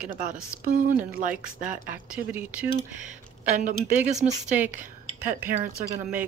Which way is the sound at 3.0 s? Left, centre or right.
Right.